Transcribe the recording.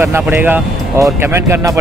करना पड़ेगा और कमेंट करना पड़ेगा।